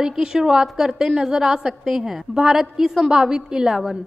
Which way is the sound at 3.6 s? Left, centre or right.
Centre.